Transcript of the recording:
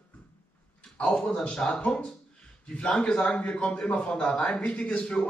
Auf unseren Startpunkt. Die Flanke, sagen wir, kommt immer von da rein. Wichtig ist für